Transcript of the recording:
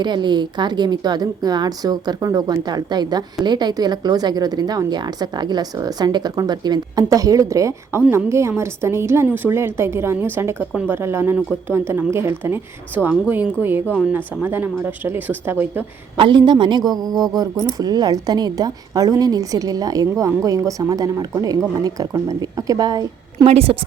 ಅಲ್ಲಿ car game ಇತ್ತು, ಅದನ್ನು ಆಡಿಸು, ಕರ್ಕೊಂಡು ಹೋಗು ಅಂತ ಅಳ್ತಾ ಇದ್ದ. ಲೇಟ್ ಆಯಿತು, ಎಲ್ಲ ಕ್ಲೋಸ್ ಆಗಿರೋದ್ರಿಂದ ಅವ್ನಿಗೆ ಆಡ್ಸೋಕ್ಕಾಗಿಲ್ಲ. ಸೊ ಸಂಡೇ ಕರ್ಕೊಂಡು ಬರ್ತೀವಿ ಅಂತ ಹೇಳಿದ್ರೆ ಅವ್ನು ನಮಗೆ ಯಾಮಾರಿಸ್ತಾನೆ. ಇಲ್ಲ, ನೀವು ಸುಳ್ಳು ಹೇಳ್ತಾ ಇದ್ದೀರಾ, ನೀವು ಸಂಡೇ ಕರ್ಕೊಂಡು ಬರಲ್ಲ, ನನಗೆ ಗೊತ್ತು ಅಂತ ನಮಗೆ ಹೇಳ್ತಾನೆ. ಸೊ ಹಂಗೂ ಹಿಂಗೂ ಹೇಗೋ ಅವನ್ನ ಸಮಾಧಾನ ಮಾಡೋಷ್ಟರಲ್ಲಿ ಸುಸ್ತಾಗೋಯ್ತು. ಅಲ್ಲಿಂದ ಮನೆಗೆ ಹೋಗೋವರೆಗೂ ಫುಲ್ ಅಳ್ತಾನೆ ಇದ್ದ, ಅಳುನೇ ನಿಲ್ಲಿಸಿರ್ಲಿಲ್ಲ. ಹೆಂಗೋ ಹಂಗೋ ಹೆಂಗೋ ಸಮಾಧಾನ ಮಾಡ್ಕೊಂಡು ಹೆಂಗೋ ಮನೆಗೆ ಕರ್ಕೊಂಡು ಬಂದ್ವಿ. ಓಕೆ, ಬಾಯ್ ಮಾಡಿ.